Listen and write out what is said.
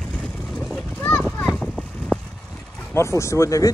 Марфуш, сегодня вечером.